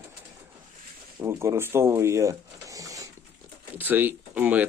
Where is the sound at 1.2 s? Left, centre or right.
Right.